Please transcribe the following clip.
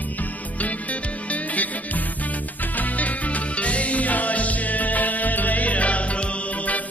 ای عاشق ای رهرو.